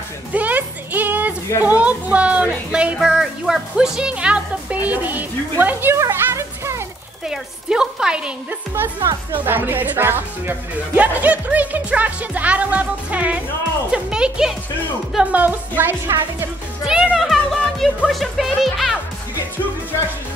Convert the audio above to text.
This is full-blown labor. You are pushing out the baby. When you are at a 10, they are still fighting. This must not feel that good at all. How many contractions do we have to do? You have to do 3 contractions at a level 10 to make it the most life having. Do you know how long you push a baby out? You get 2 contractions.